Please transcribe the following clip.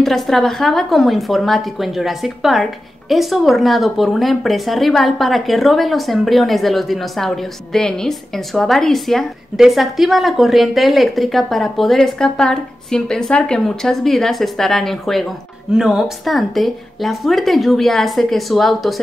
Mientras trabajaba como informático en Jurassic Park, es sobornado por una empresa rival para que robe los embriones de los dinosaurios. Dennis, en su avaricia, desactiva la corriente eléctrica para poder escapar sin pensar que muchas vidas estarán en juego. No obstante, la fuerte lluvia hace que su auto se